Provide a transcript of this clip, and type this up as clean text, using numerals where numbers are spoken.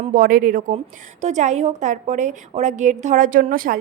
বরের এরকম। তো যাই হোক, তারপরে ওরা গেট ধরার জন্য।